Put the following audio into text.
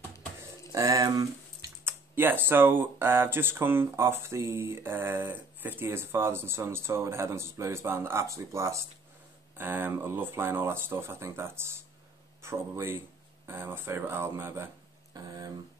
Yeah, so I've just come off the 50 Years of Fathers and Sons tour with the Headhunters Blues Band. Absolute blast. I love playing all that stuff. I think that's probably my favourite album ever.